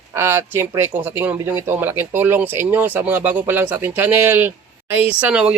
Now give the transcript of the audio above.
At siyempre kung sa tingin ng video ito malaking tulong sa inyo, sa mga bago pa lang sa ating channel, ay sana huwag